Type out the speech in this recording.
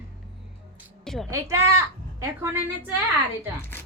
এটা এখন এনেছে আর এটা।